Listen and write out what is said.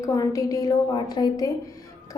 క్వాంటిటీలో వాటర్ అయితే.